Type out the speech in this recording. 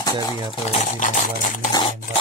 अभी यहाँ पे और भी मेंबर।